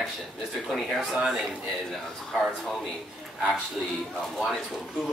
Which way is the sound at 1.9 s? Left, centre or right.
Centre.